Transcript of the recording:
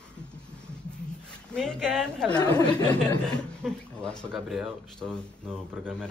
Me again, hello. Olá, sou Gabriel, estou no programa.